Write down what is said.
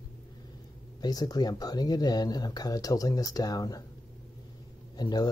Basically, I'm putting it in and I'm kind of tilting this down, and know